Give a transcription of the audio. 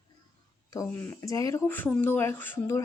তো জায়গাটা খুব সুন্দর আর খুব সুন্দর।